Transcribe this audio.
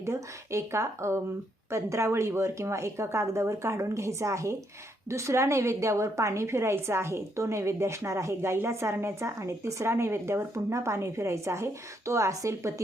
एका पत्रावळीवर किंवा एका कागदावर काढून घ्यायचा आहे. दुसऱ्या नैवेद्यावर पाणी फिरायचं आहे, तो नैवेद्य असणार आहे गाईला चारण्याचा. आणि तिसरा नैवेद्यावर पुन्हा पाणी फिरायचं आहे, तो असेल पती.